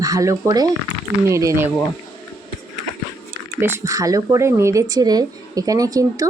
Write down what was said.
ভালো করে নেড়ে নেব। বেশ ভালো করে নেড়ে চেড়ে এখানে কিন্তু।